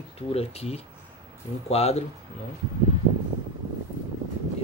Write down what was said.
Pintura aqui, um quadro, né?